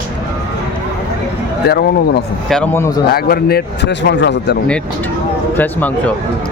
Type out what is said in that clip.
13 মণ ওজন আছে। 13 মণ ওজন আছে। একবার নেট ফ্রেশ মাংস আছে 13 মণ। নেট ফ্রেশ মাংস।